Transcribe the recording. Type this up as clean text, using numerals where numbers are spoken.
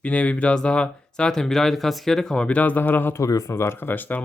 Bir nevi biraz daha zaten bir aylık askerlik ama biraz daha rahat oluyorsunuz arkadaşlar.